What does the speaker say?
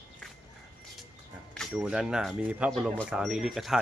ไปดูด้านหน้ามีพระบรมสารีริกธาตุ